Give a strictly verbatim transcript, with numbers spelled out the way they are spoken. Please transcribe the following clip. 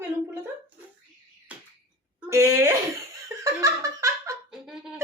Balloon ফুলে দাও। এ।